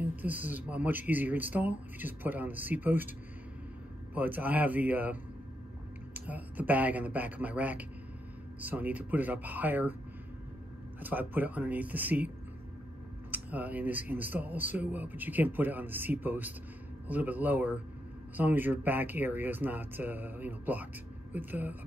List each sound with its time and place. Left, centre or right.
0.0 s speech: centre
4.1 s speech: centre
11.0 s speech: centre
13.3 s speech: centre